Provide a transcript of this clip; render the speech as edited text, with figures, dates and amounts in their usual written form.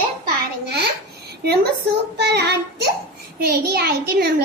பாருங்க, ரொம்ப சூப்பர் ஆட்டு ரெடி ஆயிட்டு. நம்ம.